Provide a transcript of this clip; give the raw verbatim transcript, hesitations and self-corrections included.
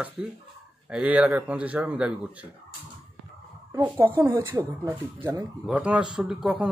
শাস্তি এই এলাকার পঞ্চায়েত হিসাবে আমি দাবি করছি। এবং কখন হয়েছিল ঘটনাটি জানেন কি? ঘটনার সঠিক কখন।